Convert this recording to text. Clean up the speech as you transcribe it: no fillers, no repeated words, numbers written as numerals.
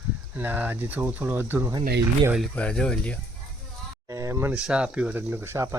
અને આ હજી થોડું થોડું અધૂરું છે ને એ લે ઓલી પર જો લ્યો. મને ચા પીવો તો મેં ચા.